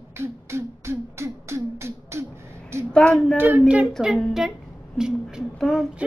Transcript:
Bande maison.